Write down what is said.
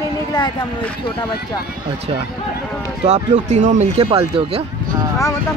लेने के लिए आए थे हम लोग, एक छोटा बच्चा। अच्छा, तो आप लोग तीनों मिलके पालते हो क्या? हाँ, मतलब।